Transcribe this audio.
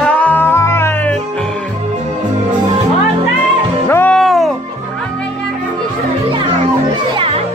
No!